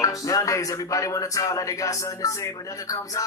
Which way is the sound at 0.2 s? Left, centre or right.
Left.